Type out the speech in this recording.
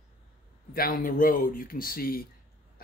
Down the road, you can see